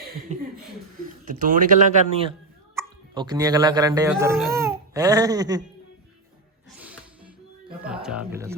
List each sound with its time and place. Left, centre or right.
0.3 s speech: centre
6.7 s music: centre
7.8 s speech: centre